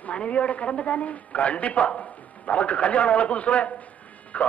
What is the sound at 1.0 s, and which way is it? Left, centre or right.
A man's voice, left.